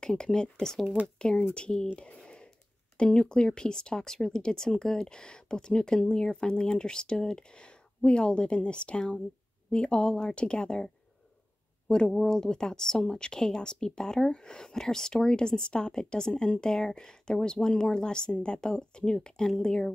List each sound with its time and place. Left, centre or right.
0.0 s speech: centre
2.0 s a sound: left
3.0 s speech: left
12.1 s speech: centre